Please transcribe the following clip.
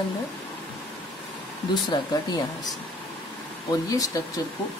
अंदर, दूसरा कट यहाँ से, और ये स्ट्रक्चर को।